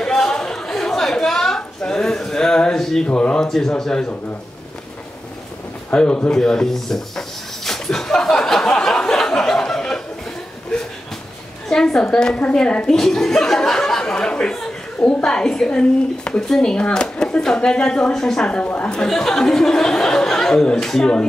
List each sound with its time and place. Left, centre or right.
0.0 s a sound: centre
3.2 s speech: centre
5.9 s speech: left
6.3 s a sound: centre
11.7 s speech: centre; by 15.2 s left
15.2 s speech: centre
18.6 s speech: left
18.9 s speech: centre